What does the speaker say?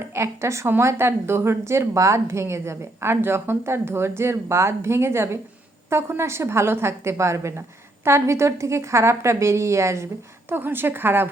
একটা সময় তার ধৈর্যের বাঁধ ভেঙে যাবে, আর যখন তার ধৈর্যের বাঁধ ভেঙে যাবে তখন আর সে ভালো থাকতে পারবে না। তার ভিতর থেকে খারাপটা বেরিয়ে আসবে, তখন সে খারাপ।